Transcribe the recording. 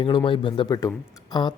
ങ്ങളുമായി ബന്ധപ്പെട്ടും.